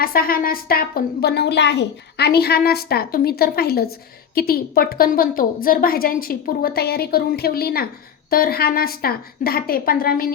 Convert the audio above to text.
असा हा नाश्ता आपण बनवला आहे. आणि हा नाश्ता तुम्ही तर पाहिलंच किती पटकन बनतो. जर भाज्यांची पूर्वतयारी करून ठेवली ना तर हा नाश्ता 10 ते 15 मिनिट.